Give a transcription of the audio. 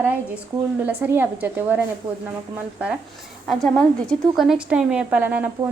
ಆಯ್ಜಿ ಸ್ಕೂಲ್ಡುಲ ಸರಿ ಆಪುಜತೆ ಒರನೆ ಪೋದು ನಮಕ್ ಮಲ್ಪರ. ಅಂಚ ಮಲ್ದಿಜಿ. ತೂಕ ನೆಕ್ಸ್ಟ್ ಟೈಮ್ ಏಪಲ ನನ.